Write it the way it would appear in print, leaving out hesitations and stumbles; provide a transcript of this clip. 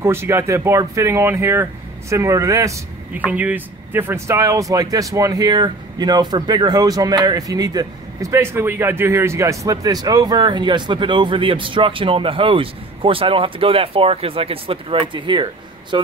Of course, you got the barb fitting on here, similar to this. You can use different styles like this one here, you know, for bigger hose on there if you need to. It's basically what you gotta do here is you gotta slip this over and you gotta slip it over the obstruction on the hose. Of course, I don't have to go that far because I can slip it right to here. So